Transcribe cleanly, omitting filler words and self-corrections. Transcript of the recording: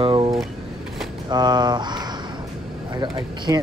So I can't